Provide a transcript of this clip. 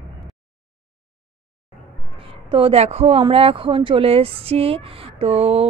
তো দেখো আমরা এখন চলে এসেছি। তো।